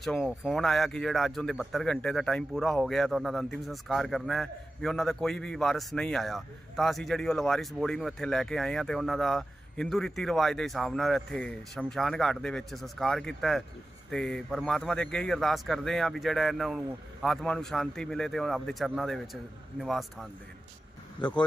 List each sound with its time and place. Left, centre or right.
0.0 s speech: centre
21.2 s speech: centre